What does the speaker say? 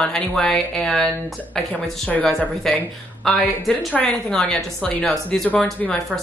Anyway, and I can't wait to show you guys everything. I didn't try anything on yet, just to let you know. So these are going to be my first